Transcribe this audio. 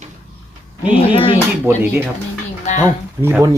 มีบนอีกดิครับ อันนี้วิ่งล่าง เอ้ามีบน